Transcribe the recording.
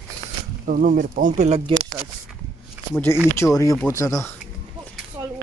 दोनों मेरे पाँव पे लग गया शायद, मुझे ईच हो रही है बहुत ज़्यादा।